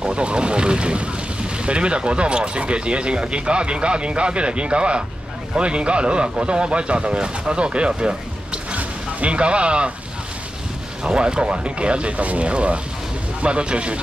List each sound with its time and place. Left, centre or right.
0.0 s speech: right
8.7 s a sound: right
11.1 s speech: right